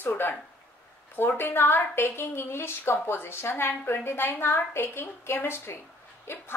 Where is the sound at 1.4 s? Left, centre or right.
Left.